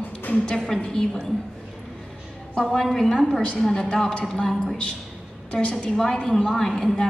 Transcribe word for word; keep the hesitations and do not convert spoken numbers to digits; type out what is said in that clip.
Indifferent even. When one remembers in an adopted language, there's a dividing line in that.